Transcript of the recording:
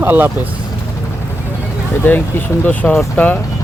আল্লাহ হাফেজ। এটা কি সুন্দর শহরটা।